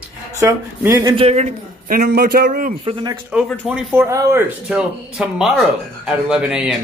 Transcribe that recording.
So, me and MJ are in a motel room for the next over 24 hours till tomorrow at 11 a.m.